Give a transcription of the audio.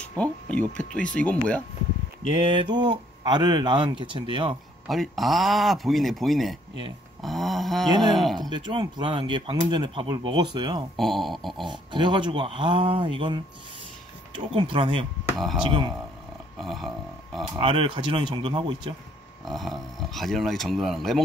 어? 옆에 또 있어. 이건 뭐야? 얘도 알을 낳은 개체인데요. 아니, 아, 보이네, 보이네. 예. 아하. 얘는 근데 좀 불안한 게 방금 전에 밥을 먹었어요. 그래가지고 아, 이건 조금 불안해요. 아하. 지금 아하. 알을 가지런히 정돈하고 있죠. 아하. 가지런하게 정돈하는 거야.